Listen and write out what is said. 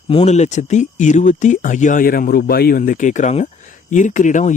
3,25,000 ரூபாய் வந்து கேட்குறாங்க. இருக்கிற இடம்.